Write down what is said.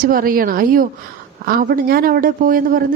പറയണം, അയ്യോ അവിടെ ഞാൻ അവിടെ പോയെന്ന് പറയുന്നത്.